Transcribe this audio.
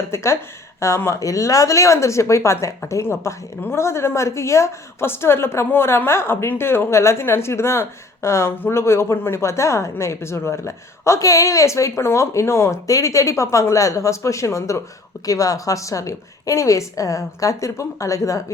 வாழ்த்துக்கள். ஆமாம், எல்லாத்துலேயும் வந்துருச்சு. போய் பார்த்தேன், அடேங்கப்பா மூணாவது இடமா இருக்குது, ஏன் ஃபஸ்ட்டு வரல ப்ரமோ வராமல் அப்படின்ட்டு உங்கள் எல்லாத்தையும் நினச்சிக்கிட்டு தான் உள்ளே போய் ஓப்பன் பண்ணி பார்த்தா இன்னும் எபிசோட் வரல. Okay, anyways wait பண்ணுவோம். இன்னும் தேடி தேடி பார்ப்பாங்களே, அதில் ஃபஸ்ட் பொசிஷன் வந்துடும். ஓகேவா, ஹாட் ஸ்டார்லேயும். எனிவேஸ் காத்திருப்போம், அழகு தான்.